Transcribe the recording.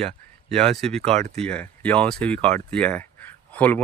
यहाँ से भी काट दिया है, यहाँ से भी काट दिया है।